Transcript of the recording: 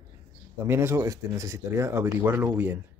También eso necesitaría averiguarlo bien.